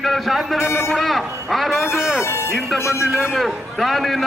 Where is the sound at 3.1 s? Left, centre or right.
Centre.